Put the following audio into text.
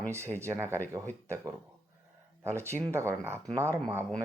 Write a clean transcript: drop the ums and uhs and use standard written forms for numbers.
আমি সেই জেনাকারীকে হত্যা করব। তাহলে চিন্তা করেন, আপনার মা বোনের।